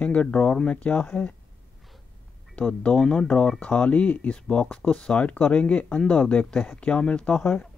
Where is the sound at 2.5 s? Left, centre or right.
Left.